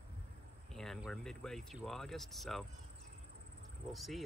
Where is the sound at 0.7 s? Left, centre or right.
Centre.